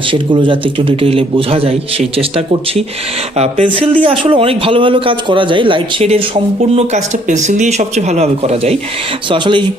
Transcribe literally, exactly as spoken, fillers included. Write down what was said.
শেডগুলো যাতে একটু ডিটেইলে বোঝা যায় সেই চেষ্টা করছি। পেন্সিল দিয়ে আসলে অনেক ভালো ভালো কাজ করা যায়, লাইট শেডের সম্পূর্ণ কাজটা পেন্সিল দিয়ে সবচেয়ে ভালোভাবে করা যায়। সো আসলে এই